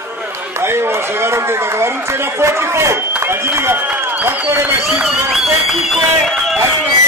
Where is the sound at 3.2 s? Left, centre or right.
Right.